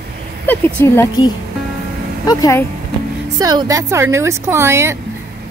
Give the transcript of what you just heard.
Look at you, Lucky. Okay, so that's our newest client.